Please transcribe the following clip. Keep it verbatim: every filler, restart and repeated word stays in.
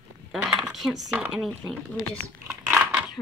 Ugh, I can't see anything. Let me just turn.